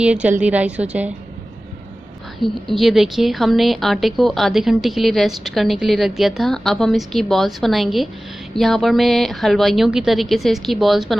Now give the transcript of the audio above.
ये जल्दी राइस हो जाए। ये देखिए, हमने आटे को आधे घंटे के लिए रेस्ट करने के लिए रख दिया था। अब हम इसकी बॉल्स बनाएंगे। यहाँ पर मैं हलवाइयों की तरीके से इसकी बॉल्स बना।